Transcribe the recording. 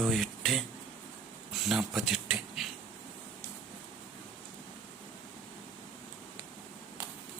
8 48.